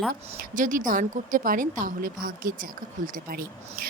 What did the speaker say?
যদি দান করতে পারেন তাহলে ভাগ্যের চাকা খুলতে পারে।